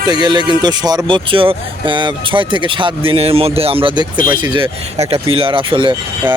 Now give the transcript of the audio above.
গেলে কিন্তু সর্বোচ্চ 6 থেকে 7 দিনের মধ্যে আমরা দেখতে পাইছি যে একটা পিলার আসলে।